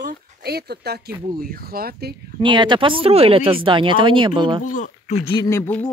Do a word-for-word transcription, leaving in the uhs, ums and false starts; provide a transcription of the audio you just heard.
Это так і були хати. Не, это построили это здание, этого не было. Було, тоді не було.